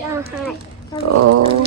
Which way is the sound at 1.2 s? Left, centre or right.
Right.